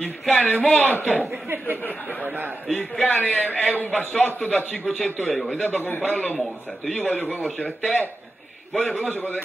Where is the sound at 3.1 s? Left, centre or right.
Left.